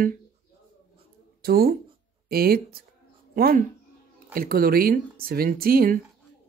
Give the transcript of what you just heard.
2 8 1. الكلورين 17.